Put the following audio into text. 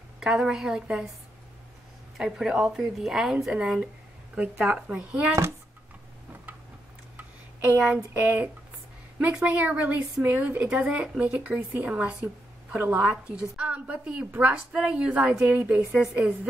Gather my hair like this. I put it all through the ends and then like that with my hands. And it makes my hair really smooth. It doesn't make it greasy unless you put a lot. You just but the brush that I use on a daily basis is